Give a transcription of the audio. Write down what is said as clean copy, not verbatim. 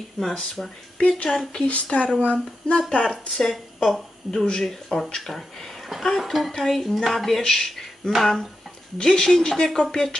Masła. Pieczarki starłam na tarce o dużych oczkach. A tutaj na wierzch mam 10 deko pieczarek.